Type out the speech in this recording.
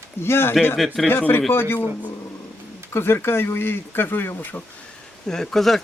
Де три чоловіки? Я приходив, козиркаю і кажу йому, що козак.